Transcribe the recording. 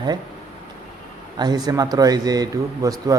আহিছে মাত্ৰ এই যে এইটো বস্তু।